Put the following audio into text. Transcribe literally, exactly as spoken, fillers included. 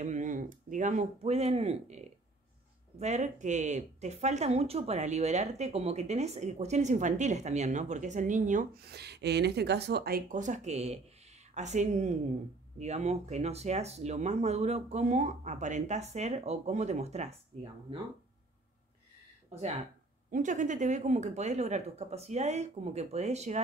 Digamos, pueden eh, ver que te falta mucho para liberarte, como que tenés cuestiones infantiles también, ¿no? Porque es el niño. Eh, en este caso hay cosas que hacen, digamos, que no seas lo más maduro como aparentás ser o cómo te mostrás, digamos, ¿no? O sea, mucha gente te ve como que podés lograr tus capacidades, como que podés llegar.